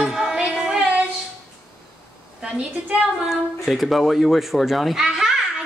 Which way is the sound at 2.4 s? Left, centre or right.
Centre.